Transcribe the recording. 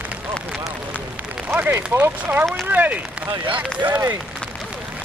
Oh, wow. Okay, folks, are we ready? Oh, yeah. Ready.